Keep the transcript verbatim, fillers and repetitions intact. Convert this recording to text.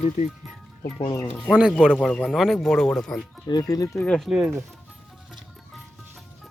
সব বড় বড়। অনেক বড় বড় পান, অনেক বড় বড় পান। এই ফিলিতে আসলে।